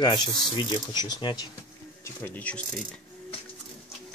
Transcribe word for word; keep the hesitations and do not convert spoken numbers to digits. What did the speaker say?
Да, сейчас видео хочу снять. Типа дичью стоит.